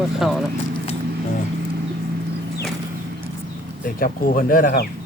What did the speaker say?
เข้าเนาะ เออ เด็กจับคู่เพิ่นเด้อนะครับ